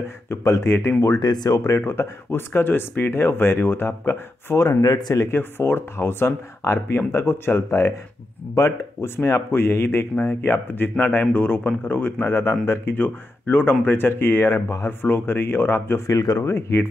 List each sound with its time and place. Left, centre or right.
0.3 s speech: left
1.9 s speech: left
4.6 s speech: left
5.3 s speech: left
8.5 s speech: left
9.1 s speech: left
10.2 s speech: left
12.2 s speech: left
12.9 s speech: left
14.9 s speech: left
16.3 s speech: left